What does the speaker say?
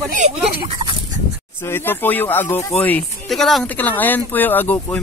So ito po yung agokoy. Teka lang, teka lang. Ayan po yung agokoy.